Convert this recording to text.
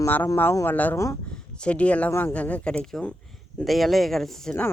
மரமாகவும் வளரும், செடியெல்லாமும் அங்கங்கே கிடைக்கும். இந்த இலைய கிடச்சிச்சின்னா.